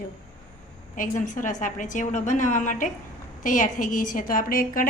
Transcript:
એકદમ સરસ આપણે ચેવડો બનાવવા માટે તૈયાર થઈ ગઈ છે. તો આપણે.